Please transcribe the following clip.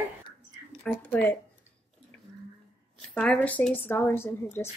I put $5 or $6 in here just